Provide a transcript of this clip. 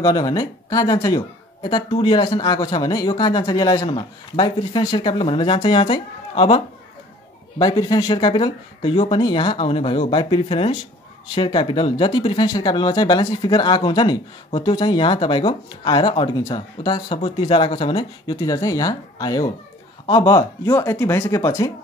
गर्यो भने कहाँ जान्छ यो? यता टु रियलाइजेसन आएको छ भने यो कहाँ जान्छ रियलाइजेसनमा? By preference share capital भनेर जान्छ यहाँ चाहिँ। अब by preference share capital त यो पनि यहाँ आउने भयो। By preference share capital, जति प्रिफरेन्स सेयर क्यापिटलमा चाहिँ ब्यालेन्स फिगर आएको हुन्छ नि, हो त्यो चाहिँ यहाँ तपाईँको आएर अड्किन्छ। उता सपोज 30,000 आएको छ भने यो 30,000 चाहिँ यहाँ आयो। अब यो यति भइसकेपछि।